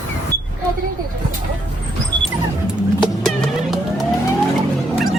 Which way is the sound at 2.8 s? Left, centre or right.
Centre.